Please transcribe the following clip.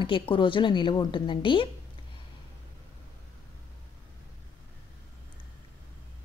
మనకి ఎక్కువ రోజులు నిలువ ఉంటుందండి.